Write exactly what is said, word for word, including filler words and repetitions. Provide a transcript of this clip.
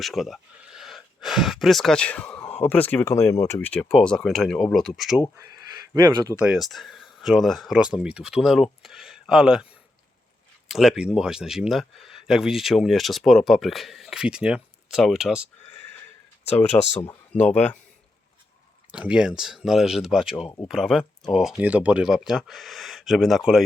Szkoda. Pryskać. Opryski wykonujemy oczywiście po zakończeniu oblotu pszczół. Wiem, że tutaj jest, że one rosną mi tu w tunelu, ale lepiej dmuchać na zimne. Jak widzicie, u mnie jeszcze sporo papryk kwitnie cały czas. Cały czas są nowe, więc należy dbać o uprawę, o niedobory wapnia, żeby na kolejny